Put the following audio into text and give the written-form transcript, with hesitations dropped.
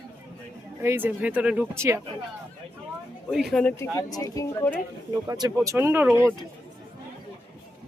এই যে ভেতরে ঢুকছি এখন, ওইখানে টিকিট চেকিং করে লোক আছে, প্রচন্ড রোদ।